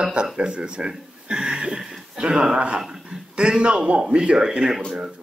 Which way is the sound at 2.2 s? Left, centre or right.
Right.